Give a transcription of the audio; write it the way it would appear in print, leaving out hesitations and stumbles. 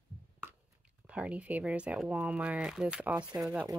Party favors at Walmart. This also is at